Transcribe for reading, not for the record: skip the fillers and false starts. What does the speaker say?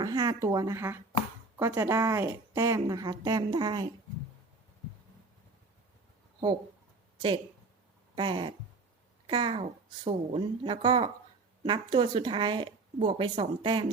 5 ตัวนะคะ ก็จะได้แต้มนะคะ แต้มได้ 6 7 8 9 0 แล้วก็นับตัวสุดท้ายบวกไป 2 แต้ม